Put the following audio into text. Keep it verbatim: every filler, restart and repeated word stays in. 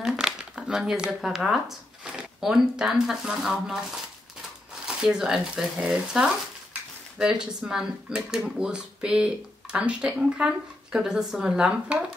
Hat man hier separat. Und dann hat man auch noch hier so einen Behälter, welches man mit dem U S B anstecken kann. Ich glaube, das ist so eine Lampe.